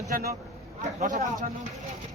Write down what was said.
55, 955।